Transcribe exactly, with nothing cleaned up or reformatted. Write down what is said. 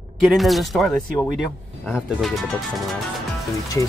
Get into the store. Let's see what we do. I have to go get the book somewhere else. We chase.